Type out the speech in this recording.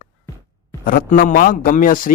Ratnamma, Gamyashri.